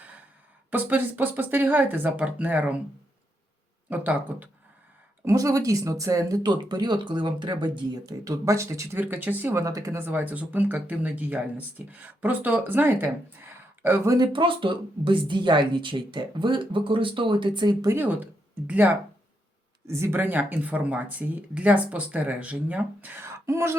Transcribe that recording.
Поспостерігайте за партнером. Отак от. Можливо, дійсно, це не той період, коли вам треба діяти. Тут, бачите, четвірка часів, вона таки називається зупинка активної діяльності. Просто, знаєте, ви не просто бездіяльничаєте, ви використовуєте цей період для зібрання інформації, для спостереження. Можливо,